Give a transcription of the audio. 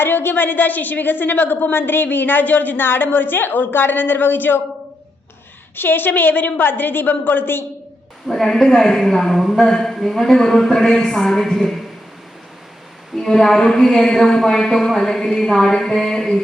ആരോഗ്യ വനിതാ ശിശുവികസന വകുപ്പ് മന്ത്രി വീണ ജോർജ് നാട് മുറിച്ച് ഉദ്ഘാടനം നിർവഹിച്ചു. ശേഷം ഏവരും ഭദ്രദീപം കൊളുത്തി. രണ്ട് കാര്യങ്ങളാണ്. ഒന്ന്, നിങ്ങളുടെ ഓരോരുത്തരുടെയും സാന്നിധ്യം ഈ ഒരു ആരോഗ്യ കേന്ദ്രവുമായിട്ടും അല്ലെങ്കിൽ ഈ നാടിന്റെ ഈ